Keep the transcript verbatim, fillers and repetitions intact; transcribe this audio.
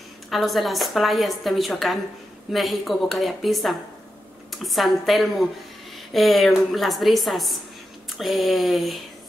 A los de las playas de Michoacán, México, Boca de Apiza, San Telmo, eh, Las Brisas, eh,